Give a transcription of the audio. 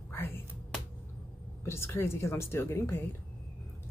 Right. But it's crazy because I'm still getting paid.